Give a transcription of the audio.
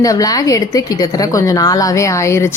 இந்த விளாக் எடுத்து கிட்டத்தட்ட கொஞ்சம் நாளாகவே ஆயிருச்சு.